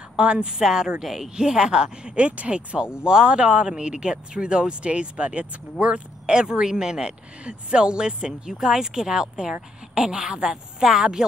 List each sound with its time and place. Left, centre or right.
0.2 s a woman's voice: centre
0.5 s speech: centre